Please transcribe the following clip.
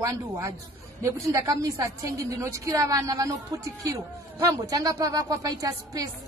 Uwandu hwadzo, nekuti ndakamisa tengi, ndinotyira vana vanoputikirwa. Pambotanga pavakwa, paita space.